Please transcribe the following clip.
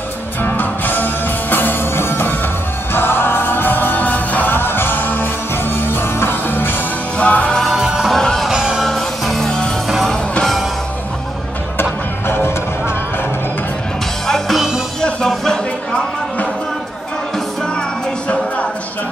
Ay, tudo nessa frente, calma,